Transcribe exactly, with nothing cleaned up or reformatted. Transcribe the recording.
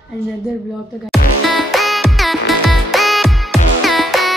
Another vlog. तो।